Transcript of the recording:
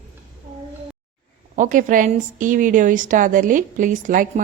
Okay friends, ಈ video ಇಷ್ಟ ಆದಲ್ಲಿ ಪ್ಲೀಸ್ ಲೈಕ್.